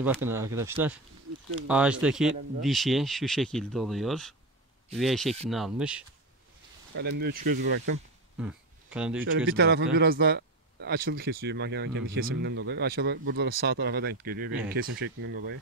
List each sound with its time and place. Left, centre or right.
0.0 s speech: centre
6.9 s speech: right
8.4 s a sound: centre
9.5 s speech: right